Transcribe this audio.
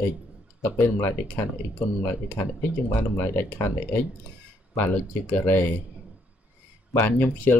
X ដល់ពេលតម្លៃដាច់ខាតនៃ x គុណតម្លៃដាច់ខាតនៃ x យើងបានតម្លៃដាច់ខាតនៃ x បាទលើកជាការ៉េ។ បាទខ្ញុំខ្ជិល។